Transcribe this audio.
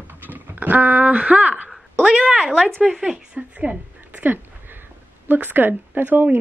Uh-huh. Look at that, it lights my face. That's good, that's good. Looks good, that's all we